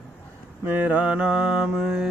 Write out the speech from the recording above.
मेरा नाम।